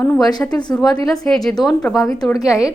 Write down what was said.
म्हणून वर्षातील सुरुवातीलाच हे जे दोन प्रभावी तोडगे आहेत.